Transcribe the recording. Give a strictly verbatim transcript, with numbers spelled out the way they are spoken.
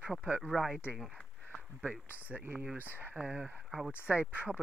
Proper riding boots that you use. Uh, I would say probably.